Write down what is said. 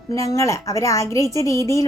സ്വപ്നങ്ങൾ അവരാഗ്രഹിച്ച രീതിയിൽ.